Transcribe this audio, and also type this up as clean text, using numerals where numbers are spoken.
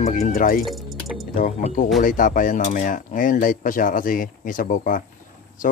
Maging dry. Ito, magkukulay tapa yan mamaya. Ngayon light pa siya kasi may sabaw pa. So